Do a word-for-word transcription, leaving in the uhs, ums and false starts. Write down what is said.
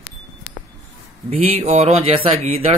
भी औरों जैसा गीदड़।